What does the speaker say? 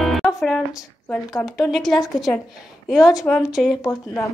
Hello friends, welcome to Nikhila's kitchen. ఈరోజు మనం చేయబోతున్నాం.